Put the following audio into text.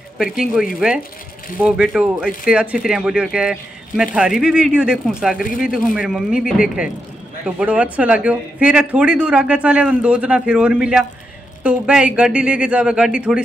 पर किंगो ही हुए वो बेटो इतने अच्छी तरह बोलियो के मैं थारी भी वीडियो देखूं, सागर की भी देखूं, मेरी मम्मी भी देखे, तो बड़ो अच्छो लाग्यो। फिर थोड़ी दूर आगे चले तो दो जना फिर और मिला, तो वह एक गाड़ी लेके जावे, गाड़ी थोड़ी।